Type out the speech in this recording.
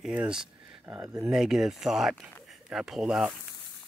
Is the negative thought I pulled out.